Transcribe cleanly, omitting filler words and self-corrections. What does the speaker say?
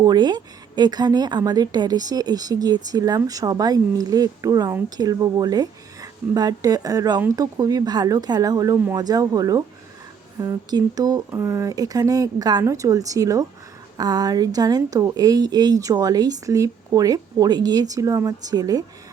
করে এখানে আমাদের ট্যারেসে এসে গিয়েছিলাম সবাই মিলে একটু রং খেলবো বলে। বাট রং তো খুবই ভালো খেলা হলো, মজাও হলো, কিন্তু এখানে গানও চলছিল। আর জানেন তো, এই জলেই স্লিপ করে পড়ে গিয়েছিল আমার ছেলে।